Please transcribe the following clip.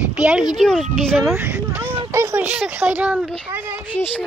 Bir yer gidiyoruz biz ama. İlk önce işte kaydıran bir şu.